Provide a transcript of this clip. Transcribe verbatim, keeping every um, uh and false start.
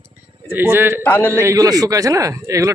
এই যে টানের লেগে কি? এইগুলো শুকাইছে না, এগুলো।